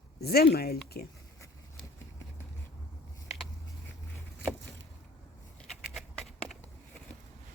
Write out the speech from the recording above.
Земельки.